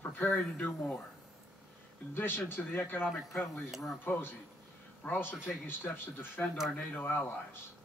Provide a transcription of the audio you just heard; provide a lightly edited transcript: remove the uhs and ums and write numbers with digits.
Preparing to do more. In addition to the economic penalties we're imposing, we're also taking steps to defend our NATO allies.